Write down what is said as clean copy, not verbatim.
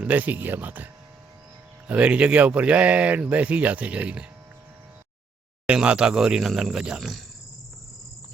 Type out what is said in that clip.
બેસી ગયા માથે. હવે એની જગ્યા ઉપર જાય ને બેસી જશે જઈને. માતા ગૌરી નંદન ગજાનન.